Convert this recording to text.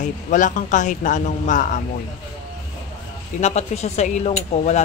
Wala kang kahit na anong maamoy. Tinapat ko siya sa ilong ko, wala.